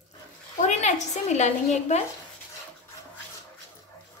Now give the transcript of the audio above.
और इन्हें अच्छे से मिला लेंगे एक बार।